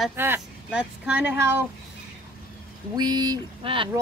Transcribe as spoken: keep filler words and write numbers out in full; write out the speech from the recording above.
That's, that's kind of how we roll.